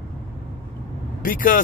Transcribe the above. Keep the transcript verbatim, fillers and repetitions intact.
Because